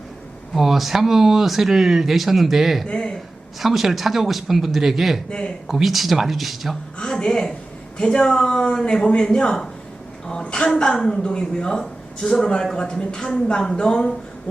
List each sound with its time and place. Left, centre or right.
0.5 s speech: centre
2.8 s speech: centre
3.6 s speech: centre
7.0 s speech: centre
10.2 s a sound: centre
10.8 s speech: centre